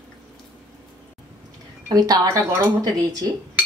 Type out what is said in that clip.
আমি তাওয়াটা গরম হতে দিয়েছি।